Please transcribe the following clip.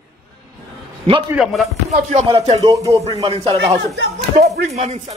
Not you, your mother. Not your mother tell don't bring man inside of the house. Don't bring man inside.